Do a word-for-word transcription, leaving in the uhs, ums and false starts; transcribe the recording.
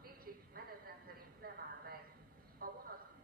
Pécsig menetrend szerint nem áll meg. A vonat.